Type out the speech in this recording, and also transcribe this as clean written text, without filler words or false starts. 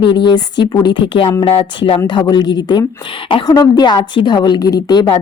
বেরিয়ে এসেছি পুরী থেকে। আমরা ছিলাম ধবলগিরিতে, এখন অবধি আছি ধবলগিরিতে। বা